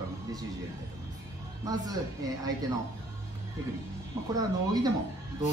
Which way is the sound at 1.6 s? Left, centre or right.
Centre.